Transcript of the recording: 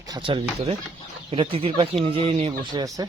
খাঁচার ভিতরে। এটা তিতির পাখি নিজেই নিয়ে বসে আছে।